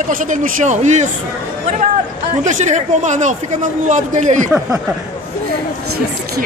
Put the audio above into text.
A costa dele no chão, isso. Não deixa ele repor mais não, fica no lado dele aí. She's cute.